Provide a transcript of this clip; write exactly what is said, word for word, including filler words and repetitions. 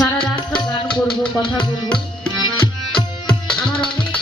সারা রাত গান করব, কথা বলবো। আমার অনেক।